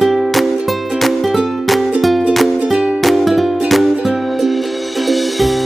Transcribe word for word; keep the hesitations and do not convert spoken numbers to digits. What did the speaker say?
(no speech)